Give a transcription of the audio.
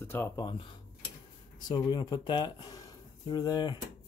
The top on. So we're going to put that through there.